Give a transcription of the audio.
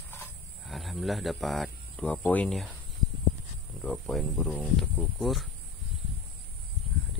Alhamdulillah dapat 2 poin ya, 2 poin burung tekukur. Di